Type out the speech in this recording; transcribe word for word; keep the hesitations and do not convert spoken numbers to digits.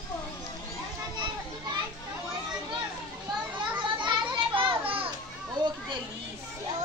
Oh, que delícia!